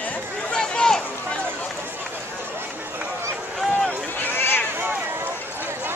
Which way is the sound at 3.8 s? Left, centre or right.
Left.